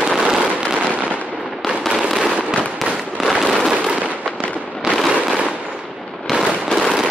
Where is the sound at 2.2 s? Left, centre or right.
Centre.